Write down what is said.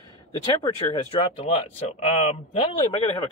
The temperature has dropped a lot, so not only am I going to have a